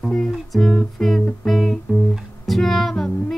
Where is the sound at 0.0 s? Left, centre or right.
Centre.